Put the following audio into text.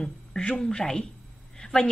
Run rẩy. Và.